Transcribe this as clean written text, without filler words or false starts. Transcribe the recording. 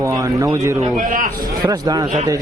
નવું જીરું સરસ દાણા સાથે.